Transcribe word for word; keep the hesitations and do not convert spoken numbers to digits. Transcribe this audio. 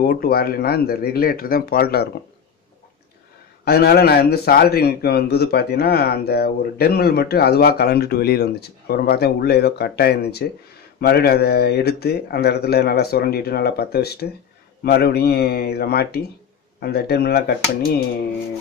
ஓட்டு வரலைன்னா இந்த ரெகுலேட்டர் தான் ஃபால்ட்டாக இருக்கும். அதனால நான் வந்து சால்ட்ரிங் வைக்க வந்து பார்த்தீங்கன்னா அந்த ஒரு டெர்மினல் மட்டும் அதுவாக கலண்டுட்டு வெளியில் வந்துச்சு. அப்புறம் பார்த்தா உள்ளே ஏதோ கட்டாக இருந்துச்சு. மறுபடியும் அதை எடுத்து அந்த இடத்துல நல்லா சுரண்டிட்டு நல்லா பற்ற வச்சுட்டு மறுபடியும் இதில் மாட்டி அந்த டெர்மினலாக கட் பண்ணி.